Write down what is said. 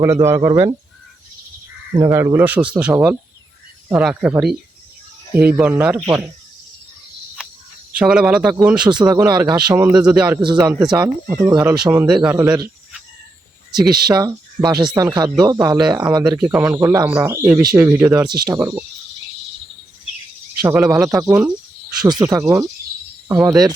সকলে দোয়া করবেন যেন গারলগুলো সুস্থ সবল রাখতে পারি এই বন্যার পরে। সকলে ভালো থাকুন, সুস্থ থাকুন। আর ঘাস সম্বন্ধে যদি আর কিছু জানতে চান অথবা গারল সম্বন্ধে, গারলের চিকিৎসা, বাসস্থান, খাদ্য, তাহলে আমাদেরকে কমেন্ট করলে আমরা এ বিষয়ে ভিডিও দেওয়ার চেষ্টা করব। সকলে ভালো থাকুন, সুস্থ থাকুন। আমাদের।